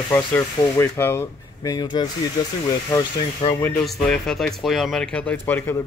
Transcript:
Frostair 4-way power manual drive seat adjuster with power steering, power windows, delay headlights, fully automatic headlights, body color.